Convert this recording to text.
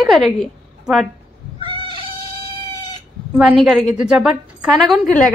करेगी? बात नहीं करेगी तो जब खाना कौन खिलाएगा?